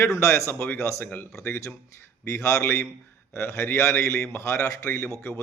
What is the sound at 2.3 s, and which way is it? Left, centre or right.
Speech, left.